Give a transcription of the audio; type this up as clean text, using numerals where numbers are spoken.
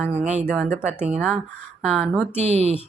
இது வந்து பார்த்திங்கன்னா 100.